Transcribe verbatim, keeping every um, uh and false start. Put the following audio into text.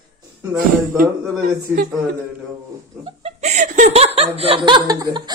না না, গরম জলের রেসিপি যাবে না বাবু। আর।